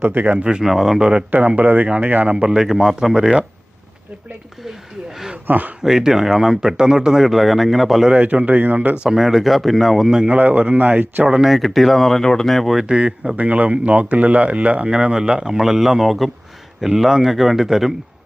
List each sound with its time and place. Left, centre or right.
0.0 s speech: right
0.3 s speech: centre
0.6 s speech: centre
0.9 s speech: centre
1.3 s speech: right
2.6 s speech: centre
5.5 s speech: right
5.8 s speech: centre
8.1 s speech: right
9.0 s speech: centre
10.2 s speech: right
11.4 s speech: centre
12.9 s speech: centre
13.3 s speech: right; by 17.9 s centre